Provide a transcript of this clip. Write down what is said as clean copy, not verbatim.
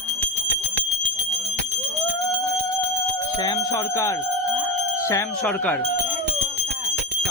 Shyam Sarkar. Shyam Sarkar.